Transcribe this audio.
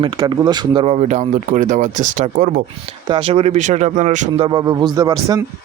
কার্ডগুলো সুন্দরভাবে ডাউনলোড করে দেওয়ার চেষ্টা করব। তো আশা করি বিষয়টা আপনারা সুন্দরভাবে বুঝতে পারছেন।